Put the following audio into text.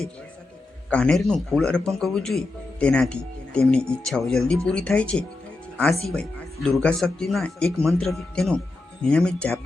કાનેરનું ફૂલ અર્પણ કરવું જોઈએ. તેનાથી તેમની ઈચ્છાઓ જલ્દી પૂરી થાય છે. આ સિવાય દુર્ગા શક્તિના એક મંત્ર તેનો નિયમિત જાપ.